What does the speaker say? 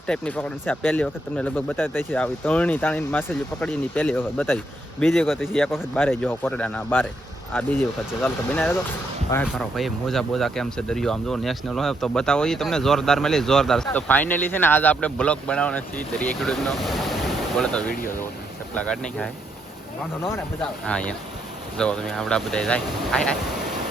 ટાઈપની પકડવાની છે. આ પહેલી વખત તમને લગભગ બતાવતા છે. આવી તરણી તાણીને માછલી પકડીની પહેલી વખત બતાવી. બીજી વખત છે, એક વખત બારે જો કોટડાના બારે, આ બીજી વખત છે. ચાલો તો બન્યા રહેજો. ભાઈ, મારો ભાઈ, મોજા બોજા કેમ છે દરિયો? આમ જો નેશનલ હોય તો બતાવો, એ તમને જોરદાર મળી, જોરદાર. તો ફાઇનલી છે ને આજ આપણે બ્લોગ બનાવવાના છીએ દરિયા ખેડૂતનો. બોલો તો વિડીયો જોવો તમે, સપલા કાઢ નાખ્યા. વાંધો ન ને, મજા આવે. હા, અહીંયા જો તમે, આવડા બધા જાય. આય આય.